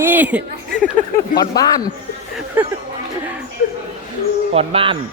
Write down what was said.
ผ่อนบ้าน ผ่อนบ้าน